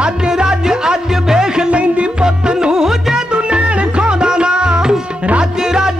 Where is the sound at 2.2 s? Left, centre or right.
Right.